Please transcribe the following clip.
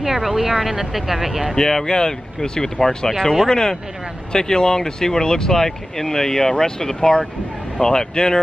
Here, but we aren't in the thick of it yet. Yeah, we got to go see what the park's like. Yeah, so we're gonna take you along to see what it looks like in the rest of the park. I'll have dinner.